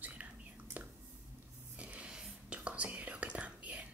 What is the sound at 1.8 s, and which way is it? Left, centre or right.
Whispering, centre.